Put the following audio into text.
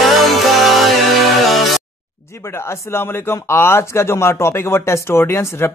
जी बेटा अस्सलाम वालेकुम। आज का जो हमारा टॉपिक है वो टेस्टोडियंस।